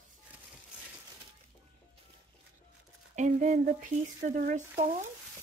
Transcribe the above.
And then the piece de the resistance.